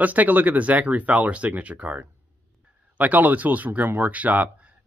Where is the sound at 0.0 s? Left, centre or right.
Right.